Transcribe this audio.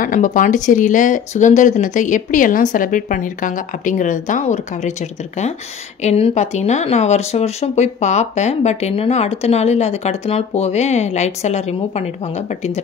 நம்ம பாண்டிச்சேரியில் சுதந்திர தினத்தை எப்படியெல்லாம் செலிப்ரேட் பண்ணியிருக்காங்க அப்படிங்கிறது தான் ஒரு கவரேஜ் எடுத்திருக்கேன். என்னென்னு பார்த்தீங்கன்னா, நான் வருஷம் வருஷம் போய் பார்ப்பேன். பட் என்னென்னா அடுத்த நாள் இல்லை அதுக்கு அடுத்த நாள் போவேன், லைட்ஸ் எல்லாம் ரிமூவ் பண்ணிடுவாங்க. பட் இந்த